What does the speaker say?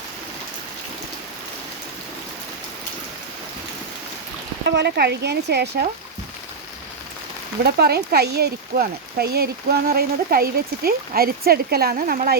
അതേപോലെ കഴുകിയതിന് ശേഷം ഇവിടെ പറയും കൈ അരിക്കുവാന്ന്. കൈ അരിക്കുക എന്ന് പറയുന്നത് കൈ വെച്ചിട്ട് അരിച്ചെടുക്കലാണ്. നമ്മൾ.